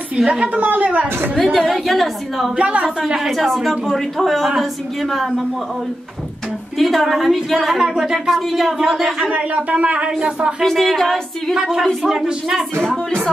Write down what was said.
Silah مالê wer. Ve dere gele silah. Gele silah. Silah boritoya da singe ma دیدم همین گله. Piştî sivil polis.